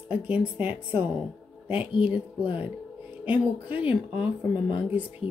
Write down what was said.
Against that soul that eateth blood, and will cut him off from among his people.